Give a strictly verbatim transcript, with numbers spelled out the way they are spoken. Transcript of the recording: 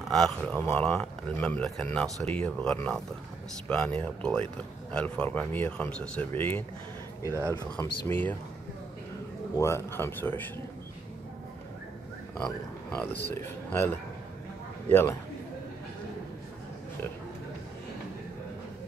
آخر أمراء المملكة الناصرية بغرناطة إسبانيا بطليطل ألف وأربعمية وخمسة وسبعين إلى ألف وخمسمية وخمسة وعشرين. الله، هذا السيف. هلا يلا شوف.